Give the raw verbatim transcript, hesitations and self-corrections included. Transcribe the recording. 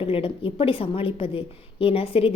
எப்படி சமாளிப்பது என சிறிது.